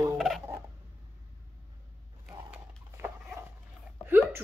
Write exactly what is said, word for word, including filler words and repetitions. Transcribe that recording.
Who